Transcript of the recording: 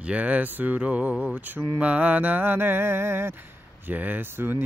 예수로 충만하네. 예수님.